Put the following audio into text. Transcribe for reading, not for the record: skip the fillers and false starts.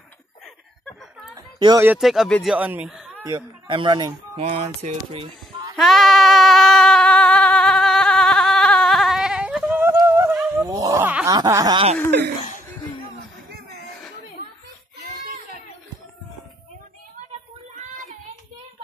You take a video on me. You, I'm running. 1, 2, 3. Hi! Wow.